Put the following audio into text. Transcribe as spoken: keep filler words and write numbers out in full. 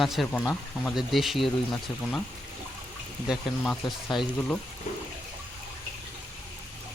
মাছের পোনা, আমাদের দেশীয় রুই মাছের পোনা। দেখেন মাছের সাইজগুলো।